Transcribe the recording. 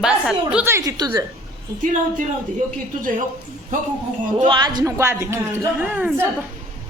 बस. एवढं. तुझं आहे ती तुझं. ती राहू, ती राहू दे. हो की तुझं हो हो हो हो. ओ, आज नको आधी. हा, झोपा. चल.